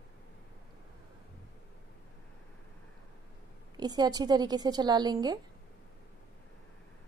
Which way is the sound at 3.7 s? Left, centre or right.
Centre.